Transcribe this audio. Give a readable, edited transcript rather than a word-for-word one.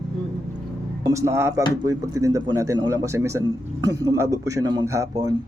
Mas nakakapagod po yung pagtitinda po natin ng ulam kasi minsan umabot po siya ng maghapon.